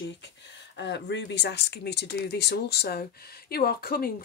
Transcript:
Ruby's asking me to do this also. You are coming.